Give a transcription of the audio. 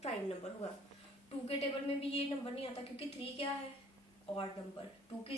Prime number होगा। 2 के table में भी ये नंबर नहीं आता क्योंकि 3 क्या है, ऑड नंबर। 2 की।